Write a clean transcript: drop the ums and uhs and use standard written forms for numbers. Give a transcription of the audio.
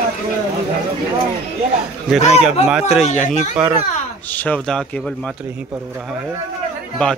देख रहे हैं कि अब मात्र यहीं पर शवदाह केवल मात्र यहीं पर हो रहा है। बाकी।